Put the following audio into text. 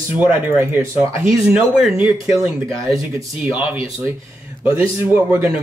This is what I do right here. So he's nowhere near killing the guy, as you can see, obviously. But this is what we're going to